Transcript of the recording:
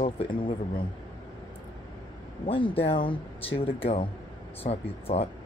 Sofa in the living room. One down, two to go, Snuppy thought.